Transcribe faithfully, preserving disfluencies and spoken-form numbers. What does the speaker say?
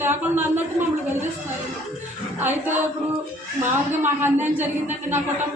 లేకుండా అన్నట్టు మమ్మల్ని బెదిరిస్తున్నారు. అయితే ఇప్పుడు మామూలుగా మాకు అన్యాయం జరిగిందండి నా కుటుంబం.